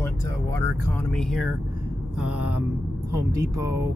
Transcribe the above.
Water economy here. Home Depot.